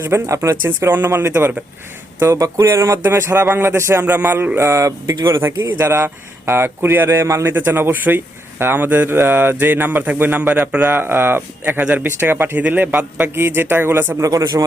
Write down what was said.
আসবেন, আপনারা চেঞ্জ করে অন্য মাল নিতে পারবেন। তো বা কুরিয়ারের মাধ্যমে সারা বাংলাদেশে আমরা মাল বিক্রি করে থাকি। যারা কুরিয়ারে মাল নিতে চান অবশ্যই আমাদের যে নাম্বার থাকবে ওই নাম্বারে আপনারা 1020 টাকা পাঠিয়ে দিলে বাদ বাকি যে টাকাগুলো আছে আপনারা কোনো সময়।